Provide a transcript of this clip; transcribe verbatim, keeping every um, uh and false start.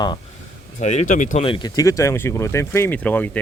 그래서 일 점 이 톤은 이렇게 디귿자 형식으로 된 프레임이 들어가기 때문에.